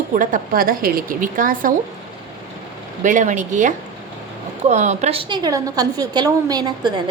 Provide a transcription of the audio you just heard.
ಕೂಡ ತಪ್ಪಾದ ಹೇಳಿಕೆ. ವಿಕಾಸವು ಬೆಳವಣಿಗೆಯ ಪ್ರಶ್ನೆಗಳನ್ನು ಕೆಲವೊಮ್ಮೆ ಏನಾಗ್ತದೆ ಅಂದರೆ.